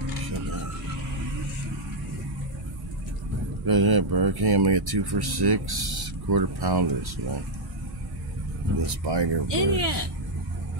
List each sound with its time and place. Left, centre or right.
3.6 s speech: right
8.8 s speech: right